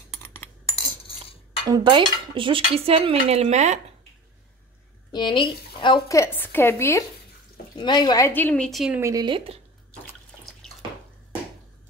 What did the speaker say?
نضيف جوج كيسان من الماء، يعني أو كأس كبير ما يعادل 200 مليلتر.